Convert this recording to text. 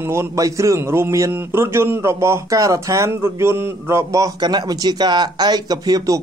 នួន3គ្រឿង រួមមានរថយន្តរបស់ការដ្ឋាន រថយន្តរបស់គណៈបញ្ជាការឯកភាពទួល